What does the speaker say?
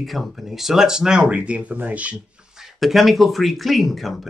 Company. So let's now read the information. The Chemical Free Clean Company.